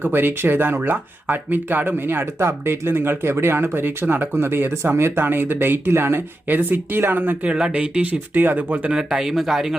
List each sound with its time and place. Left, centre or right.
0.0 s speech: right
5.9 s speech: right
7.4 s speech: right
8.3 s speech: right
8.9 s speech: centre